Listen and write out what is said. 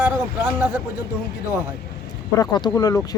রকম প্রাণনাশের পর্যন্ত হুমকি দেওয়া হয়। ওরা কতগুলো লোক ছিল?